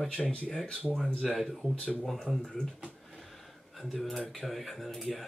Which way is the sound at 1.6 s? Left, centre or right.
Left.